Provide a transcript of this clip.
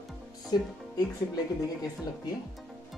SIP, एक SIP लेके देखे कैसे लगती है।